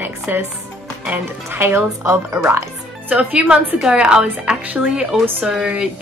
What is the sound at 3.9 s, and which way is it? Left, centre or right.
Speech, centre.